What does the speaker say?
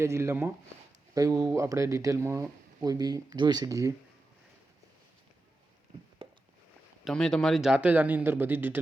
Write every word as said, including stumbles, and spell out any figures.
જિલ્લામાં કયું આપણે ડિટેલમાં કોઈ બી જોઈ શકીએ. તમે તમારી જાતે જ આની અંદર બધી ડિટેલ.